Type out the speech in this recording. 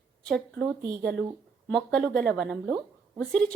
చెట్లు, తీగలు, మొక్కలు గల వనంలో ఉసిరి.